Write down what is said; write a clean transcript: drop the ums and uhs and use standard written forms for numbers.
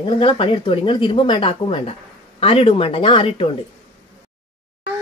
നിങ്ങൾ നിങ്ങളെ പണിയെടുത്തോളി. നിങ്ങൾ തിരുമ്പും വേണ്ട, ആക്കും വേണ്ട, ആരിടും വേണ്ട, ഞാൻ ആരിട്ടുണ്ട്.